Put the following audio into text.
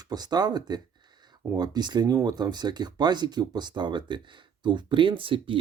Поставити, о, а після нього там всяких пазиків поставити, то в принципі.